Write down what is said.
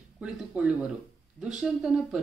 ಕುಳಿತುಕೊಳ್ಳುವರು. ದುಷ್ಯಂತನ.